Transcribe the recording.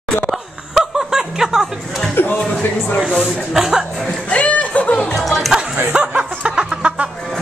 Oh my god. All the things that are going through.